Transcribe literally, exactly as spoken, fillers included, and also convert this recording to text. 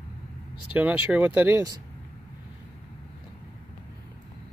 Still not sure what that is.